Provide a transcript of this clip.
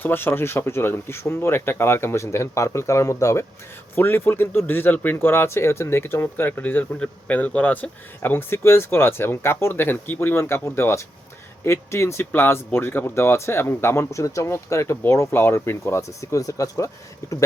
অথবা সরাসরি শপে চলে আসবেন। কি সুন্দর একটা কালার কম্বিনেশন দেখেন, পার্পল কালার মধ্যে হবে, ফুললি ফুল কিন্তু ডিজিটাল প্রিন্ট করা আছে। এ হচ্ছে নেকে চমৎকার একটা ডিজিটাল প্রিন্টের প্যানেল করা আছে এবং সিকোয়েন্স করা আছে। এবং কাপড় দেখেন কি পরিমাণ কাপড় দেওয়া আছে, 80 ইঞ্চি প্লাস বডির কাপড় দেওয়া আছে এবং দামান পোর্শনে চমৎকার একটা বড় ফ্লাওয়ারের প্রিন্ট করা আছে, সিকোয়েন্সের কাজ করা। একটু।